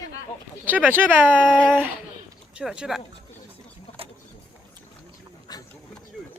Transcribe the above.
출발, 출발. 출발, 출발.